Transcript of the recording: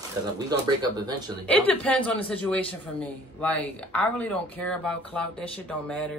Because we gonna break up eventually. It depends on the situation for me. Like, I really don't care about clout. That shit don't matter.